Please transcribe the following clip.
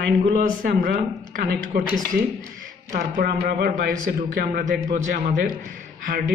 লাইনগুলো আছে আমরা কানেক্ট করতেছি। তারপর আমরা আবার বায়োসে ঢুকে আমরা দেখব যে আমাদের হার্ড।